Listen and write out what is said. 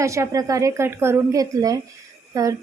अशा प्रकारे कट करून घेतलं आहे. तर.